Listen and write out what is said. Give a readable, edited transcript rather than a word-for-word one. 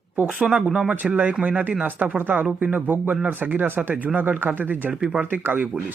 પોક્સોના ગુનામાં છેલ્લા એક મહિનાથી નાસતા ફરતા આરોપીને ભોગ બનનાર સગીરા સાથે જૂનાગઢ ખાતેથી ઝડપી પાડતી કાવી પોલીસ.